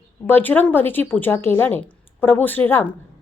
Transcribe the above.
बजरंगबलीची पूजा केल्याने प्रभू श्रीराम.